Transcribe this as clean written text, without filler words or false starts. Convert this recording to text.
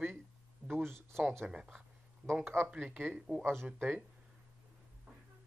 12 cm. Donc appliquer ou ajouter.